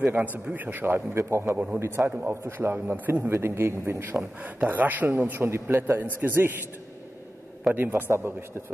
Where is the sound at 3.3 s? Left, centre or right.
Right.